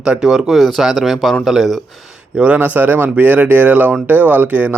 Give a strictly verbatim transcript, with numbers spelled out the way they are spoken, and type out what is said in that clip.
Thirty వరకు సాయంత్రం ఏం పని ఉంటలేదు. ఎవరైనా సరే మన బిఆర్ రెడ్డి ఏరియాలో ఉంటే వాళ్ళకి.